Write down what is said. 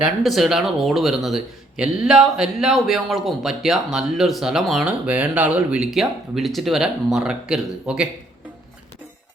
രണ്ട് സൈഡാണ് റോഡ് വരുന്നത്. എല്ലാ എല്ലാ ഉപയോഗങ്ങൾക്കും പറ്റിയ നല്ലൊരു സ്ഥലമാണ്. വേണ്ട ആളുകൾ വിളിക്കുക, വിളിച്ചിട്ട് വരാൻ മറക്കരുത്. ഓക്കെ.